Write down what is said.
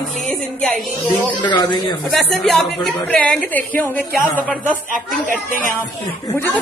Please इनकी ID को link लगा देंगे हम। वैसे भी आप इनके प्रैंक देखे होंगे, क्या जबरदस्त एक्टिंग करते हैं आप। मुझे तो।